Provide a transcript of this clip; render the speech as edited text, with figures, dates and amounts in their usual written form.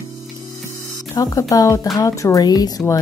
Talk about how to raise one.